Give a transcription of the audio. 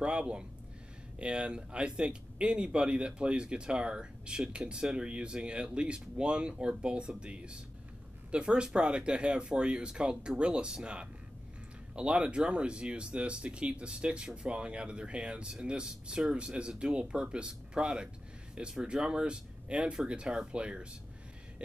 Problem. And I think anybody that plays guitar should consider using at least one or both of these. The first product I have for you is called Gorilla Snot. A lot of drummers use this to keep the sticks from falling out of their hands, and this serves as a dual purpose product. It's for drummers and for guitar players.